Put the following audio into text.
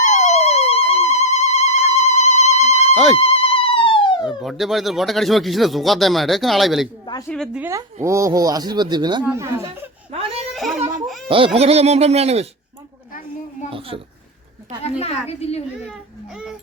এই আরে বার্থডে বাড়িতে বার্থডে কাটির সময় কিছু না জোগাড় দেয় মানে এটা কেন আড়াই বেলে। আশীর্বাদ দিবি না? ও হো, আশীর্বাদ দিবি না? এই ফোকে ঠোকে মম টম না নেবেশ। আগে দিলে হলে।